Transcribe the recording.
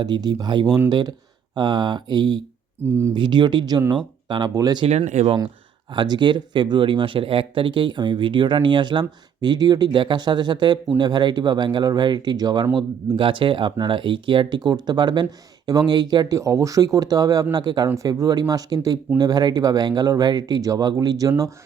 দিদি ভাই বোনদের এই ভিডিওটির জন্য তারা বলেছিলেন এবং আজকের ফেব্রুয়ারি মাসের 1 তারিখেই আমি ভিডিওটা নিয়ে আসলাম। ভিডিওটি দেখার সাথে সাথে পুনে ভ্যারাইটি বা ব্যাঙ্গালোর ভ্যারাইটি জবার গাছে আপনারা এই কেয়ারটি করতে পারবেন এবং এই কেয়ারটি অবশ্যই করতে হবে আপনাকে, কারণ ফেব্রুয়ারি মাস কিন্তু এই পুনে ভ্যারাইটি বা ব্যাঙ্গালোর ভ্যারাইটি জবাগুলির জন্য।